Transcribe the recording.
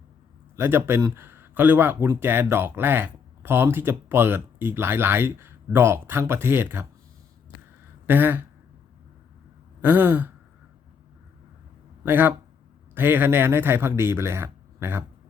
และจะเป็นเขาเรียกว่ากุญแจดอกแรก พร้อมที่จะเปิดอีกหลายๆ ดอกทั้งประเทศครับ นะฮะ นะครับ เทคะแนนให้ไทยภักดีไปเลยฮะนะครับ